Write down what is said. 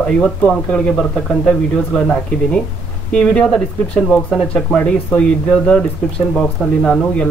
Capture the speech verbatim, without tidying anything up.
ಐವತ್ತು ಅಂಕಗಳಿಗೆ ಬರ್ತಕ್ಕಂಥ ವಿಡಿಯೋಸ್ಗಳನ್ನು ಹಾಕಿದ್ದೀನಿ. ಈ ವಿಡಿಯೋದ ಡಿಸ್ಕ್ರಿಪ್ಷನ್ ಬಾಕ್ಸನ್ನು ಚೆಕ್ ಮಾಡಿ. ಸೊ ಈ ವಿಡಿಯೋದ ಡಿಸ್ಕ್ರಿಪ್ಷನ್ ಬಾಕ್ಸ್ನಲ್ಲಿ ನಾನು ಎಲ್ಲ.